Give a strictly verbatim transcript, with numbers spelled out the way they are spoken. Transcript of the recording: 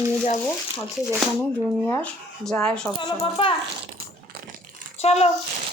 নিয়ে যাব হচ্ছে যেখানে জুনিয়র যায় সব। চলো বাবা, চলো।